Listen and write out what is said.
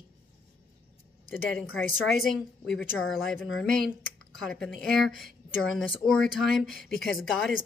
The dead in Christ rising, we which are alive and remain, caught up in the air during this aura time, because God is